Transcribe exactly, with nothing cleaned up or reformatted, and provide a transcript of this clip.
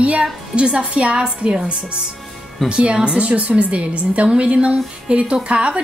Desafiar as crianças que iam assistir os filmes deles. Então ele não, ele tocava.